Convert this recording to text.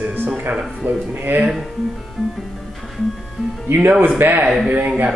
Some kind of floating head. You know it's bad if it ain't got